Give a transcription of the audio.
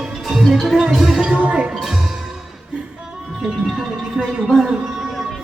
ใครก็ได้ช่วยข้าด้วย ใครก็ได้มีใครอยู่บ้าง